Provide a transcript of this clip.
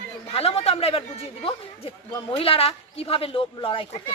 ভালো মতো আমরা এবার বুঝিয়ে দিব যে মহিলারা কিভাবে লড়াই করতে।